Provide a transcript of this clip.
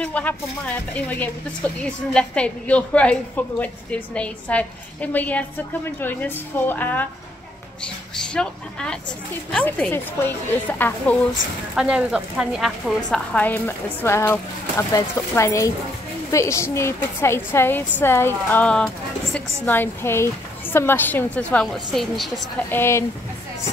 What happened there, but anyway, yeah, we just got these leftover euro from we went to Disney. So anyway, yeah, so come and join us for our shop at Aldi. This week is apples. I know we've got plenty of apples at home as well. Our bed's got plenty. British new potatoes, they are 69p. Some mushrooms as well, what Stephen's just put in.